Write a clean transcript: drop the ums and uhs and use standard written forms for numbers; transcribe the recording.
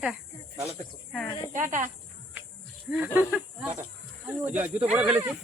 ভালো থেকো। হ্যাঁ, টাটা। টাটা। জুতো পরে ফেলেছি।